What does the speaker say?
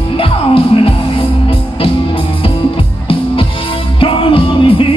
Down the line. Come on.